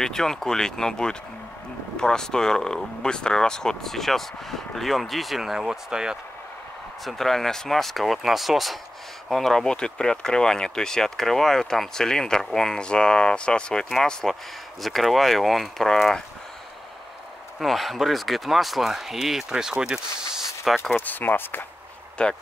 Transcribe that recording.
Веретенку лить, но будет простой, быстрый расход. Сейчас льем дизельное, вот стоят центральная смазка, вот насос, он работает при открывании. То есть я открываю там цилиндр, он засасывает масло, закрываю, он брызгает масло, и происходит так вот смазка. Так.